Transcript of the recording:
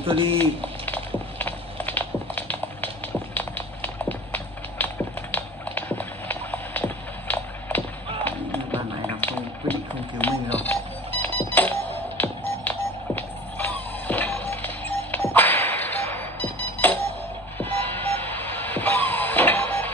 Tôi đi. Bà này là không quyết định không cứu mình rồi.